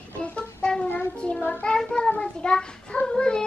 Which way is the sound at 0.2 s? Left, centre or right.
Centre.